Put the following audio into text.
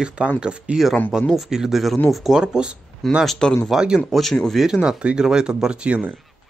Танков и рамбанув или довернув корпус, наш Торнваген очень уверенно отыгрывает от бортины.